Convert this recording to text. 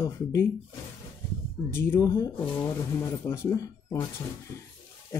Of D 0 है और हमारे पास में 5 है।